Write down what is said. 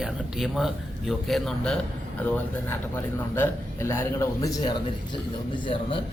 Team UK നിന്നുണ്ട്, അതുപോലെ തന്നെ അട്ടപ്പാടിയിൽ നിന്നുണ്ട്. എല്ലാവരും കൂടെ ഒന്നിച്ച് ചേർന്ന്.